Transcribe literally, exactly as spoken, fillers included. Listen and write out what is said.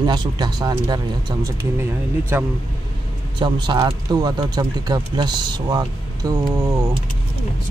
Sudah sandar ya jam segini ya. Ini jam jam satu atau jam tiga belas waktu.